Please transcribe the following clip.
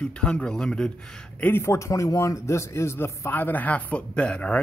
Tundra Limited 8421. This is the 5.5 foot bed, all right?